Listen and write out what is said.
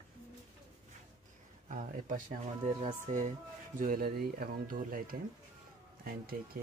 আর এপাশে আমাদের আছে জুয়েলারি এবং দুল আইটেম। অ্যান্টিকে।